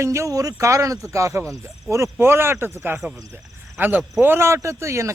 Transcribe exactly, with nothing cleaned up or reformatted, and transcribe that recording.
இங்கே ஒரு காரணத்துக்காக வந்தேன், ஒரு போராட்டத்துக்காக வந்தேன். அந்த போராட்டத்தை எனக்கு.